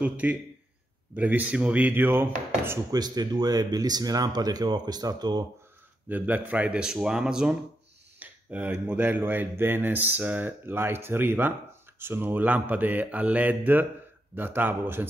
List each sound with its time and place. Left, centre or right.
0.0 s speech: centre
2.9 s speech: right
6.0 s speech: right
8.2 s speech: right
10.7 s speech: right